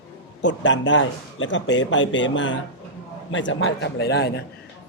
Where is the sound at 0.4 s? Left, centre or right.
Left.